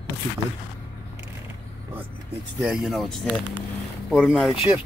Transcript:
That's good. But it's there, you know it's there. Automatic shift.